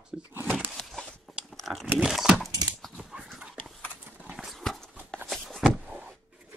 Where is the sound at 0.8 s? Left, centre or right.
Centre.